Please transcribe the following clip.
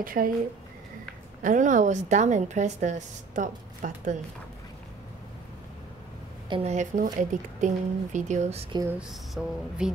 Tried it. I don't know, I was dumb and pressed the stop button. And I have no editing video skills, so.